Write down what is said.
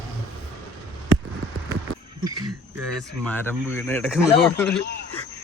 മരം വീണ് കിടക്കുന്നു.